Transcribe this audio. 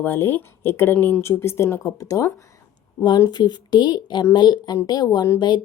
ఇక్కడ నేను చూపిస్తున్న కప్పుతో 150 ml అంటే 1/